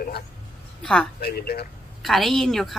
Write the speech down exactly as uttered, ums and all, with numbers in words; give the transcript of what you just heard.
นะครับ ค่ะ ได้ยินไหมครับ ค่ะได้ยินอยู่ค่ะ